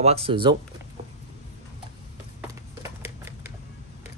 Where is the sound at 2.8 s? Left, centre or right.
Centre.